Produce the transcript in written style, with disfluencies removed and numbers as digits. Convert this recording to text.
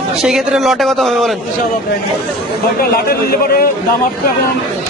সেই ক্ষেত্রে লটে কত হবে বলেন? লাটের নিলে পরে দাম আসবে এখন।